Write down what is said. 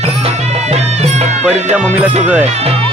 परी तिच्या मम्मीला शोधत आहे.